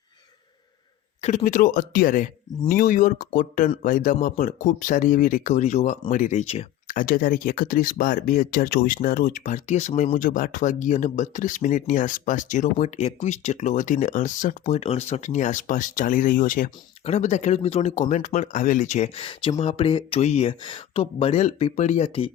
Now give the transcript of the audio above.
ખેડૂત મિત્રો, અત્યારે New York cotton વાયદામાં પણ ખૂબ સારી એવી રિકવરી જોવા મળી રહી છે. આજે તારીખ 31/12/2024ના રોજ ભારતીય સમય મુજબ 8 વાગ્યે અને 32 મિનિટની આસપાસ 0.21 જેટલો વધીને 68.68ની આસપાસ ચાલી રહ્યો છે. ઘણા બધા ખેડૂત મિત્રોની કોમેન્ટ પણ આવેલી છે, જેમાં આપણે જોઈએ તો બળેલ પીપળિયાથી.